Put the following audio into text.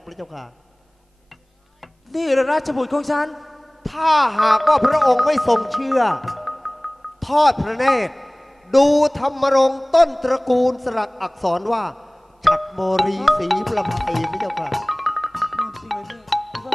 พระเจ้าค่ะ นี่ราชบุตรของฉัน ถ้าหากว่าพระองค์ไม่ทรงเชื่อ ทอดพระเนตร ดูธรรมรงค์ต้นตระกูลสลักอักษรว่า ฉัตรโมรีศรีประไพพระเจ้าค่ะ จริงเลยเนี่ย